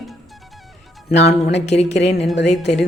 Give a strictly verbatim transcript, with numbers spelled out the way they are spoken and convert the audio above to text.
நான் உனக்கு இருக்கிறேன் என்பதை தெரிந்து.